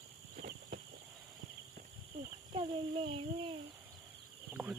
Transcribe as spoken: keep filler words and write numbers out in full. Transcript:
Cho mẹ mẹ.